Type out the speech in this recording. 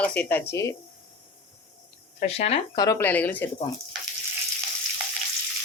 சேர்த்தாச்சு. ஃப்ரெஷ்ஷான கருவேப்பிலை இலைகளும் சேர்த்துக்கோங்க.